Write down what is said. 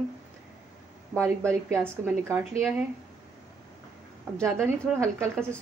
बारीक बारीक प्याज को मैंने काट लिया है। अब ज़्यादा नहीं, थोड़ा हल्का हल्का सा।